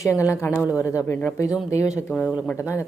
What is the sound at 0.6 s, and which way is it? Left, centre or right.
Speech, right.